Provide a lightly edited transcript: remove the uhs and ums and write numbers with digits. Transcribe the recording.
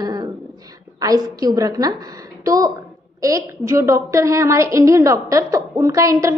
Ice cube रखना। तो एक जो डॉक्टर हैं हमारे इंडियन डॉक्टर, तो उनका इंटरव्यू।